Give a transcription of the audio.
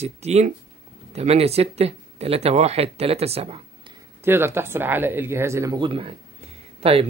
60 86 31 37 تقدر تحصل على الجهاز اللي موجود معانا. طيب.